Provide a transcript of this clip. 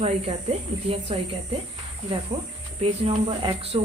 সহায়িকাতে, ইতিহাস সহায়িকাতে দেখো পেজ নম্বর 100।